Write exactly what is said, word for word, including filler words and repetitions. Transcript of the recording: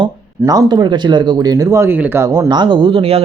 நாம் தமிழ் கட்சியில் இருக்கக்கூடிய நிர்வாகிகளுக்காகவும் நாங்கள் உறுதுணையாக.